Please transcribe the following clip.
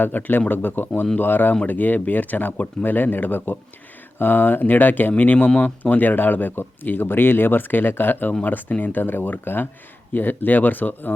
ಗಟ್ಟಲೆ ಮಡಗಬೇಕು. ಒಂದು ವಾರ ಮಡಗಿ ಬೇರು ಚೆನ್ನಾಗಿ ಕೊಟ್ಟ ಮೇಲೆ ನೆಡಬೇಕು. ನೆಡೋಕ್ಕೆ ಮಿನಿಮಮ್ಮು ಒಂದೆರಡು ಆಳು ಬೇಕು. ಈಗ ಬರೀ ಲೇಬರ್ಸ್ ಕೈಲೇ ಮಾಡಿಸ್ತೀನಿ ಅಂತಂದರೆ ವರ್ಕ ಲೇಬರ್ಸು.